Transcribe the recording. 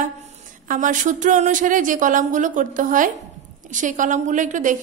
আমার সূত্র অনুসারে যে কলামগুলো করতে হয় সেই কলামগুলো একটু দেখে।